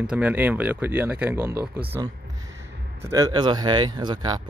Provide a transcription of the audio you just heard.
Mint amilyen én vagyok, hogy ilyeneken gondolkozzon. Tehát ez a hely, ez a káposzta.